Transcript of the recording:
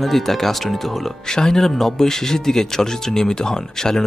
তাকে আশ্রয় নিতে হলো। শাহিন আলম 90-এর শেষের দিকে চলচ্চিত্রে নিয়মিত হন। শালীনতা।